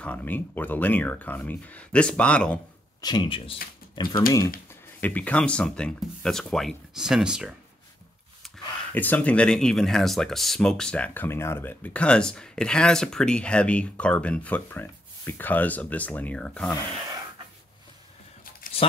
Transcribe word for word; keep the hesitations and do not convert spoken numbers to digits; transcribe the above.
Economy or the linear economy, this bottle changes. And for me, it becomes something that's quite sinister. It's something that it even has like a smokestack coming out of it because it has a pretty heavy carbon footprint because of this linear economy. So